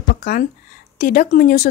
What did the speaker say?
Pekan, tidak menyusut.